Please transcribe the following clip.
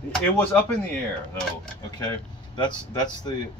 It was up in the air though. Okay, that's the.